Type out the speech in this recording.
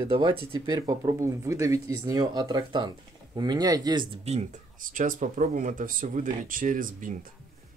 Давайте теперь попробуем выдавить из нее аттрактант. У меня есть бинт. Сейчас попробуем это все выдавить через бинт.